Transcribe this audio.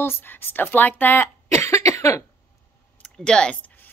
stuff like that. Dust.